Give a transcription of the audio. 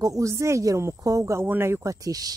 Uzegera umukobwa ubona yuko atishimye.